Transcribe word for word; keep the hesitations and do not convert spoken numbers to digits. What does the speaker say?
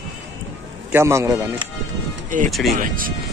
क्या मांग रहा है दानिश? बछड़ी का?